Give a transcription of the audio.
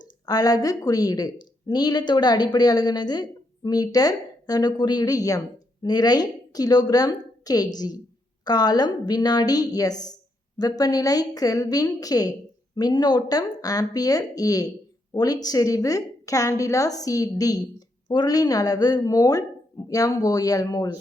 அலகு குறியீடு. நீளத்தோட அடிப்படை அலகுனது மீட்டர், அதோட குறியீடு எம். நிறை கிலோகிராம் கேஜி. காலம் வினாடி எஸ். வெப்பநிலை கெல்வின் கே. மின்னோட்டம் ஆம்பியர் ஏ. ஒளிச்செறிவு கேண்டிலா சிடி. பொருளின் அளவு mole MOL mole.